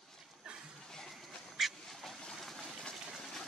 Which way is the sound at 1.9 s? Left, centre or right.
Centre.